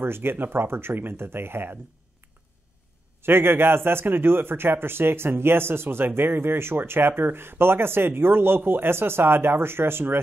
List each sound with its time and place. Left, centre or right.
0.0 s a man's voice: right
3.2 s a man's voice: right